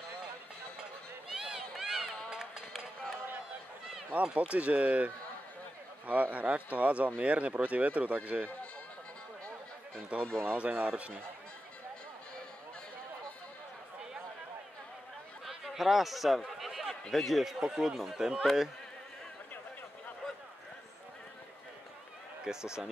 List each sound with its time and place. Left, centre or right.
1.3 s run: centre
4.1 s speech: right
10.1 s speech: right
15.4 s a sound: centre
17.1 s speech: centre
22.4 s speech: centre